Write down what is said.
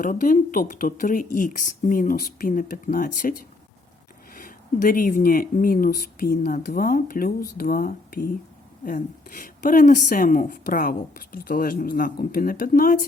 1, тобто 3х мінус π на 15 дорівнює мінус π на 2 плюс 2πn. Перенесемо вправо з протилежним знаком π на 15.